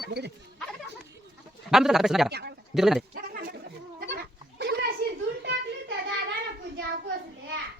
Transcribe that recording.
शिजून टाकली त्या दादानं पूजा कोसल्या.